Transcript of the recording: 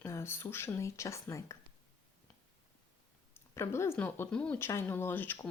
сушений часник. Приблизно одну чайну ложечку.